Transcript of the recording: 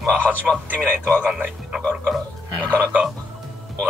まあ始まってみないと分かんないっていうのがあるから、なかなかどう